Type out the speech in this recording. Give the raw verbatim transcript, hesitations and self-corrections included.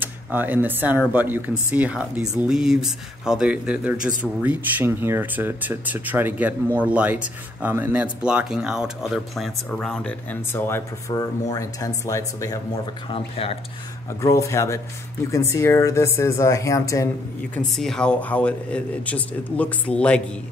uh, in the center, but you can see how these leaves, how they, they're just reaching here to, to, to try to get more light, um, and that's blocking out other plants around it. And so I prefer more intense light so they have more of a compact uh, growth habit. You can see here, this is a Hampton. You can see how, how it, it, it just, it looks leggy.